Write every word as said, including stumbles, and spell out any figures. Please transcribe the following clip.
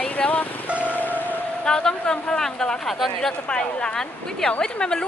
อีกแล้วอ่ะ เราต้องเติมพลังกันละค่ะ ตอนนี้เราจะไปร้านก๋วยเตี๋ยว เฮ้ยทำไมมัน